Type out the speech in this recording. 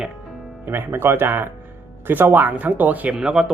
เห็นไหมมันก็จะ คือสว่างทั้งตัวเข็มแล้วก็